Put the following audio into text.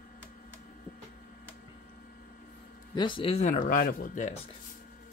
This isn't a writable disc.